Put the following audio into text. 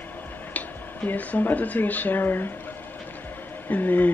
Yeah, so I'm about to take a shower and then